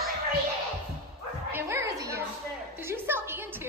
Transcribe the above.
And where is Ian? Did you sell Ian too?